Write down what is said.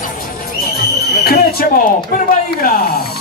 Krećemo, prva igra.